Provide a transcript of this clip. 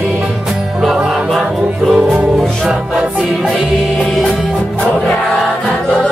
Nohama mu šlapací mlýn, od rána do